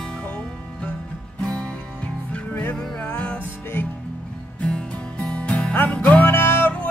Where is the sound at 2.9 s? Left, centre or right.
Left.